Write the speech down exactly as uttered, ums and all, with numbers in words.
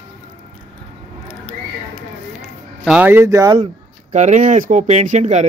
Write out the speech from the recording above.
हाँ ये जाल कर रहे हैं, इसको पेंट शेंट कर रहे।